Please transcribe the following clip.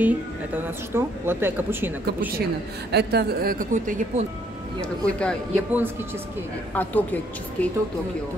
Это у нас что? Латте, капучино. Капучино. Это какой-то Какой-то японский чизкейк. А, Токио, чизкейк Токио.